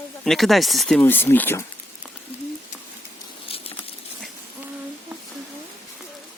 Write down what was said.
Не кидайся з тим сміттям.